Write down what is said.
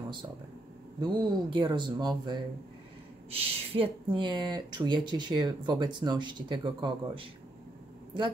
Osobę. Długie rozmowy, świetnie czujecie się w obecności tego kogoś.